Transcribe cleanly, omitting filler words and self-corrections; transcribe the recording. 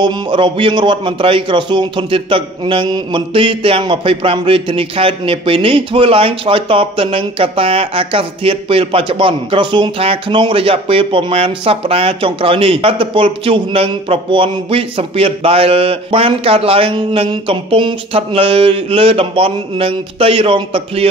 មរវាងរដ្ឋមន្ត្រីក្រសួងធនធានទឹកនិងមន្ទីរទាំង25រាជធានីខេត្តនាពេលនេះ ធ្វើឡើងឆ្លើយតបទៅនឹងកត្តាអាកាសធាតុពេលបច្ចុប្បន្ន។ ក្រសួងថាក្នុងរយៈពេលប្រមាណសប្តាហ៍ចុងក្រោយនេះ ឥទ្ធិពលព្យុះនិងប្រព័ន្ធវិសម្ពាធដែលបានកើតឡើងនិងកំពុងស្ថិតនៅលើតំបន់និងផ្ទៃរងទឹកភ្លៀ